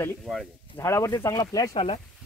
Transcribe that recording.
झाली. वाढ झाली. झाडावरती चांगला फ्लॅश आला.